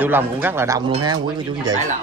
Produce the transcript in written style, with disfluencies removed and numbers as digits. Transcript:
Long cũng rất là đông luôn ha quý cô chú anh chị.